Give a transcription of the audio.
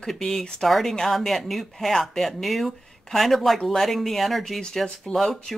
Could be starting on that new path, that new kind of like letting the energies just float you.